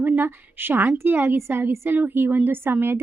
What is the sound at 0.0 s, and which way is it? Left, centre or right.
A woman's voice, right.